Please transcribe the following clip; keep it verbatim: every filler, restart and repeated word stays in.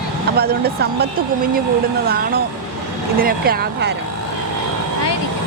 അപ്പൊ അതുകൊണ്ട് സമ്പത്ത് കുമിഞ്ഞു കൂടുന്നതാണോ ഇതിനൊക്കെ ആധാരം? ആയിരിക്കും.